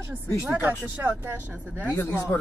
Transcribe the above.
Viš ti kako Gledajte, šeo tešnja se desilo. Bili izbor.